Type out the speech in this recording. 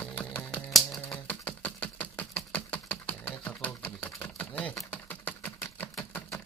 サトウキビ砂糖ですね。